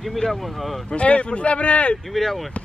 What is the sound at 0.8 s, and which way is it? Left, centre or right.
Speech, left.